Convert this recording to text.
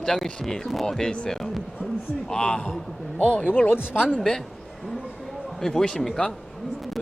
장식이 돼 있어요. 와, 이걸 어디서 봤는데? 여기 보이십니까?